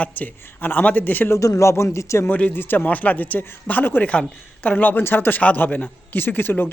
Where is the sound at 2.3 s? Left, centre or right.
Left.